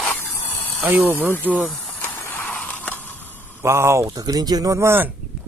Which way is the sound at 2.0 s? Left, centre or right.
Left.